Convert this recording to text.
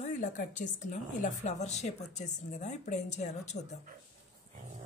ఇలా కట్ చేసుకున్నాం. ఇలా ఫ్లవర్ షేప్ వచ్చేసింది కదా. ఇప్పుడు ఏం చేయాలో చూద్దాం.